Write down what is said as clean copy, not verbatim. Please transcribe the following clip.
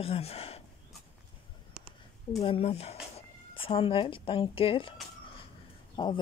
Ուրեմն ցանել, տնկել։